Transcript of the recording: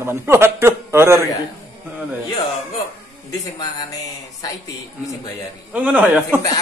Teman. Waduh, horor iki. Ngono ya. Iya, engko endi sing mangane saiki kuwi sing bayari. Oh, ngono ya. Sing tak.